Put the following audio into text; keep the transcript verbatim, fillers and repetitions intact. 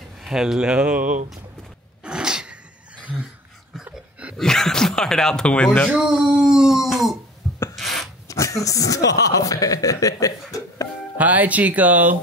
Hello. You fart out the window. Bonjour. Stop it. Hi, Chico.